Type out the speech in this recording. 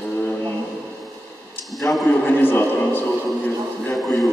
Дякую організаторам цього турніру, дякую.